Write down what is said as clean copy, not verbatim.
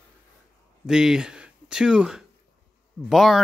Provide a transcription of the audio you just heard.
The two barn